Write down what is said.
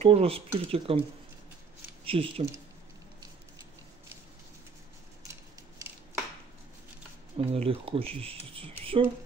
Тоже спиртиком чистим. Она легко чистится. Все.